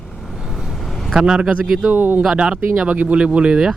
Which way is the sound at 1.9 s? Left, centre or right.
Right.